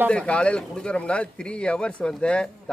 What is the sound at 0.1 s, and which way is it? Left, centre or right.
Speech, left.